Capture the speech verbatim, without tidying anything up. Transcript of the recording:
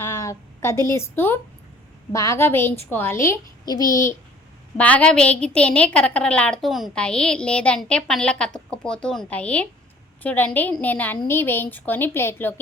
కదిలిస్తూ బాగా వేయించుకోవాలి. ఇవి బాగా వేగితేనే కరకరలాడుతూ ఉంటాయి, లేదంటే పండ్లకు అతుక్కుపోతూ ఉంటాయి. చూడండి, నేను అన్నీ వేయించుకొని ప్లేట్లోకి.